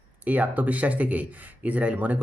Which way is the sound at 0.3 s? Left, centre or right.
Right.